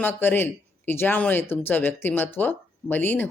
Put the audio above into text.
करेल की ज्यामुळे तुमचं व्यक्तिमत्व मलिन.